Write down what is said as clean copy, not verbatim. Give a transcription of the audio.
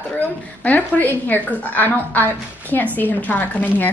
Bathroom. I'm gonna put it in here because I can't see him trying to come in here.